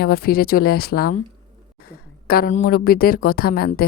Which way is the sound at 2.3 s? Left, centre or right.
Left.